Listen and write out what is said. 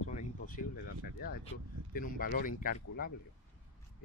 Esto es imposible de hacer ya, esto tiene un valor incalculable.